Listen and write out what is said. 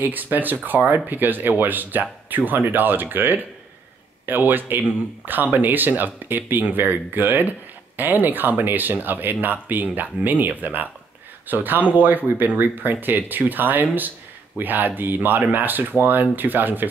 Expensive card because it was that $200 good. It was a combination of it being very good and a combination of it not being that many of them out. So Tarmogoyf, we've been reprinted 2 times. We had the Modern Masters one, 2015.